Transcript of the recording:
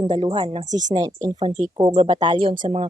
Kasundaluhan ng 69th Infantry Cougar Battalion sa mga.